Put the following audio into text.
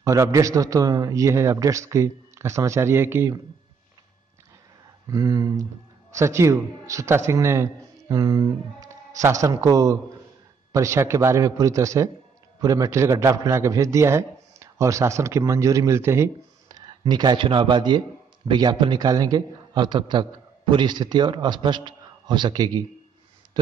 और अपडेट्स दोस्तों ये है, अपडेट्स की का समाचार ये है कि सचिव सुता सिंह ने शासन को परीक्षा के बारे में पूरी तरह से पूरे मटेरियल का ड्राफ्ट बना के भेज दिया है और शासन की मंजूरी मिलते ही निकाय चुनाव बाद ये विज्ञापन निकालेंगे और तब तक पूरी स्थिति और स्पष्ट हो सकेगी। तो।